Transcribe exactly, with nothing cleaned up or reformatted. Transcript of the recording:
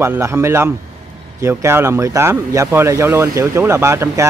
Hoành là hai mươi lăm, chiều cao là mười tám. Dạ phôi là giao lưu anh chị chú là ba trăm k.